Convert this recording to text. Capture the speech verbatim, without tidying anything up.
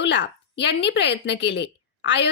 यांनी प्रयत्न केले. आयो.